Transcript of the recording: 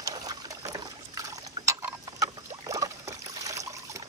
(no speech)